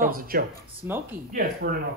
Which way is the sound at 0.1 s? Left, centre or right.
Right.